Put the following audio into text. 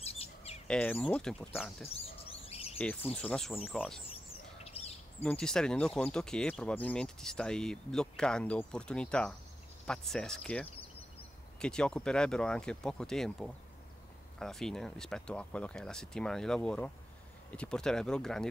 È molto importante e funziona su ogni cosa. Non ti stai rendendo conto che probabilmente ti stai bloccando opportunità pazzesche che ti occuperebbero anche poco tempo alla fine rispetto a quello che è la settimana di lavoro e ti porterebbero grandi.